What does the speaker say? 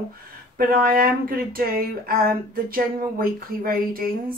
But I am going to do the general weekly readings.